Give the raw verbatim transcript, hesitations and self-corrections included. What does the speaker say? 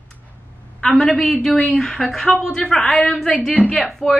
I'm gonna be doing a couple different items I did get for